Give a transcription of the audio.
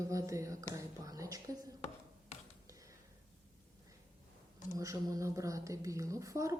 Води о край баночки. Можемо набрати білу фарбу.